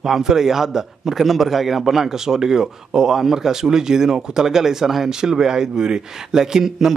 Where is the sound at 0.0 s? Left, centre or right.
Centre.